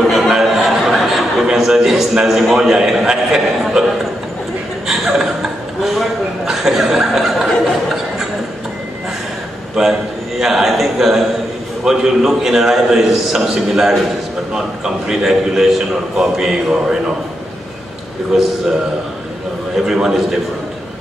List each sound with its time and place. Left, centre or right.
0.3 s a sound: centre
4.8 s chuckle: centre
5.9 s speech: centre
9.8 s a man's voice: centre
15.0 s a man's voice: centre
18.3 s a man's voice: centre
19.8 s a man's voice: centre